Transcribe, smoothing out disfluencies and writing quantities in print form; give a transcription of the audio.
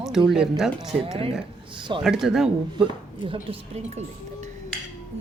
தூள் இருந்தால் சேர்த்துருங்க. அடுத்ததாக உப்பு. You have to sprinkle like that.